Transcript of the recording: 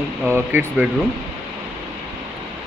Kids bedroom.